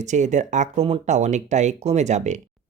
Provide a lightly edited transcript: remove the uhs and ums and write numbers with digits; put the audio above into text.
এদের আক্রমণটা অনেকটাই কমে যাবে।